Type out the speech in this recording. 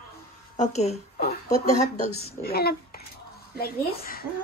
Okay. Put the hot dogs, kuya. Like this?